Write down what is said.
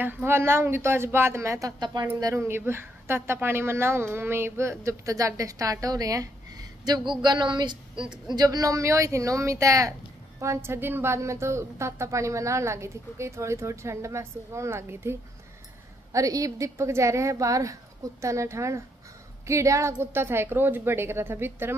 हाँ, नहाऊंगी तो आज बाद में, ताता पानी धरूंगी। ताता पानी में नहाऊं मैं इब, जब तो जाडे स्टार्ट हो रहे हैं। जब गुग्गा नौमी, जब नौमी हुई थी, नौमी तै 5-6 दिन बाद में तो ताता पानी में नहाण लगी थी, क्योंकि थोड़ी थोड़ी ठंड महसूस होने लगी थी। और ईब दीपक जा रहे हैं बाहर कुत्ता ने ठाण, कीड़े वाला कुत्ता था एक, रोज बड़े करा था भीतर।